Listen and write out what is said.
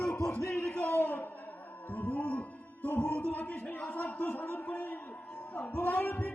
কঠিন কাজ, তবু তবু তোমাকে সেই অসাধ্য সাধন করে তোমার।